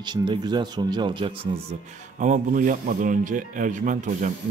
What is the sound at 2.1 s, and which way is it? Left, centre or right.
Speech, right.